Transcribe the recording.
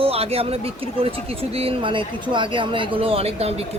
আগে আমরা বিক্রি করেছি কিছুদিন, মানে কিছু আগে আমরা এগুলো অনেক দাম বিক্রি।